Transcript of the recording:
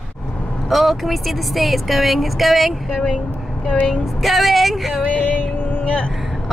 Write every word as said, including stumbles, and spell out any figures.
Oh, can we see the sea? It's going, it's going. Going, going, It's going. Going.